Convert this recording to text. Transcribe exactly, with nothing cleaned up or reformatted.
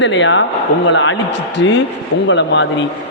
இல்லையா உங்களை அழிச்சிட்டு உங்களை மாதிரி.